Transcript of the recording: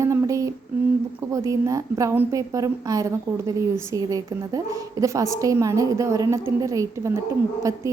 നമ്മുടെ ഈ book പൊതിയുന്ന brown പേപ്പറും ആയിരുന്നു കൂടുതൽ യൂസ് ചെയ്തേക്കുന്നത്. ഇത് ഫസ്റ്റ് ടൈമാണ്. ഇത് ഒരെണ്ണത്തിന്റെ റേറ്റ് വന്നിട്ട് 30.